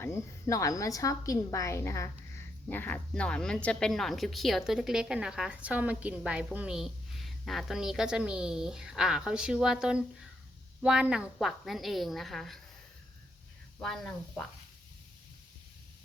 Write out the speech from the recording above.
หนอนมันชอบกินใบนะคะ เนี่ยค่ะหนอนมันจะเป็นหนอนเขียวๆตัวเล็กๆกันนะคะ ชอบมากินใบพวกนี้ นะต้นนี้ก็จะมีเขาชื่อว่าต้น ว่านนางกวักนั่นเองนะคะ ว่านนางกวัก